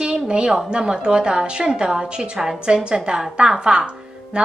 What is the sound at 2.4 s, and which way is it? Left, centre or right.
A woman's voice, centre.